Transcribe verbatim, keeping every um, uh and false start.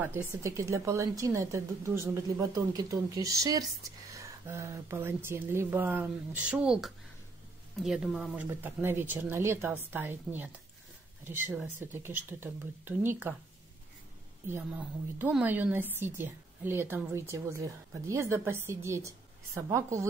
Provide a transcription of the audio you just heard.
То есть все-таки для палантина это должен быть либо тонкий-тонкий шерсть, э, палантин, либо шелк. Я думала, может быть, так на вечер, на лето оставить. Нет. Решила все-таки, что это будет туника. Я могу и дома ее носить, и летом выйти возле подъезда посидеть, собаку.